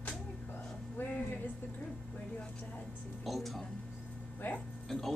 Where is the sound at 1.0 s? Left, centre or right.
Left.